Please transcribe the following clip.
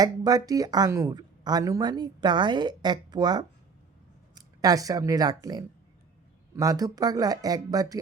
এক বাটি আঙুর, আনুমানিক প্রায় এক পোয়া, তার সামনে রাখলেন। মাধব পাগলা এক বাটি।